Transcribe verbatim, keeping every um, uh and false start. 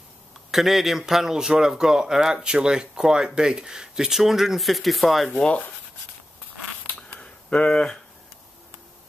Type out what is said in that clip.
Canadian panels what I've got are actually quite big. They're two hundred and fifty-five watt. Uh,